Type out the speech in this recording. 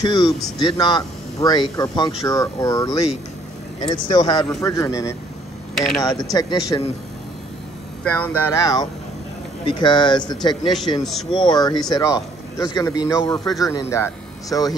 Tubes did not break or puncture or leak, and it still had refrigerant in it. And the technician found that out because the technician swore, he said, oh, there's going to be no refrigerant in that. So he